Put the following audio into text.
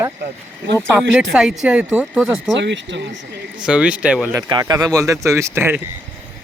तो पापलेट साईजचा येतो, तोच असतो. चविष्ट आहे बोलतात, काकाचा बोलतात चविष्ट आहे.